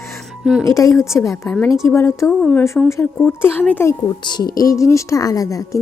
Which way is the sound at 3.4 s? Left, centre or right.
Left.